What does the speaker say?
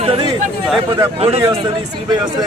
వస్తుంది, లేకపోతే మోడీ వస్తుంది, సిబిఐ వస్తుంది.